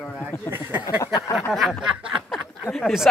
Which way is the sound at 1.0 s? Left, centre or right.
Left.